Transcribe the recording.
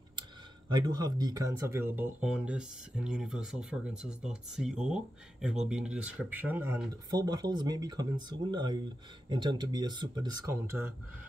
I do have decants available on this in universalfragrances.co. It will be in the description, and full bottles may be coming soon. I intend to be a super discounter.